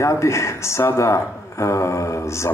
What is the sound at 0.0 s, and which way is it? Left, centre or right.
Speech, left.